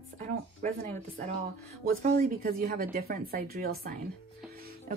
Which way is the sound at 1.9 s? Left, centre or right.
Right.